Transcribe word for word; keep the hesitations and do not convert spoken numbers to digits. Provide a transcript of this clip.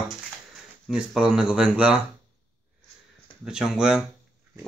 Niespalonego węgla wyciągłem.